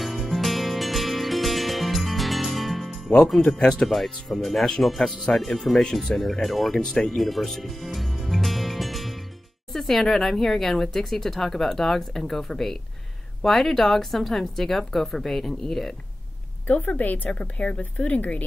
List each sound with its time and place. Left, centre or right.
0.0 s music: centre
3.4 s speech: centre
3.9 s a woman's voice: centre
6.8 s music: centre
9.7 s a woman's voice: centre
16.6 s a woman's voice: left